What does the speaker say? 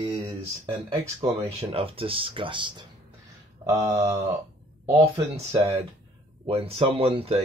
Is an exclamation of disgust, often said when someone